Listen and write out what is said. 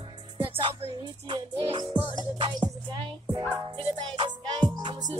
That chopper hit you in the neck. Fuck nigga think this a game. Nigga think this a game. I'ma shoot.